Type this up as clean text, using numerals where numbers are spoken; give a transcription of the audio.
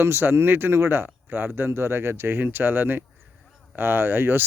అన్నిటిని కూడా ప్రార్థన ద్వారాగా జయించాలని. అవి.